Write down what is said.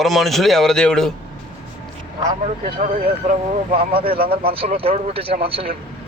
ఎవరు మనుషులు, ఎవరు దేవుడు? రాముడు, కృష్ణుడు, యేసు ప్రభు, మహమ్మద్ వీళ్ళందరూ మనుషులు, దేవుడు పుట్టించిన మనుషులు.